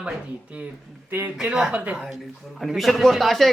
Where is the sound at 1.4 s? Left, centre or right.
Centre.